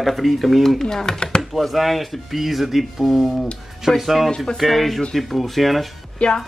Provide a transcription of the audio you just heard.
Frita mesmo. Tipo lasanhas, tipo pizza, tipo chourição, tipo queijo, tipo cenas. Yeah.